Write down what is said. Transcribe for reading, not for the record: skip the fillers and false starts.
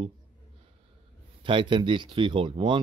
tighten these three holes. 1,